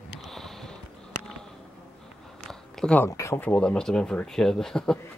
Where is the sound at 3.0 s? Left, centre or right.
Left.